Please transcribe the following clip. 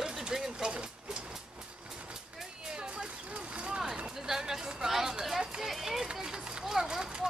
What if they bring in trouble? There's so much room, come on. There's not enough room for all of us. Yes, there is. There's just four. We're four.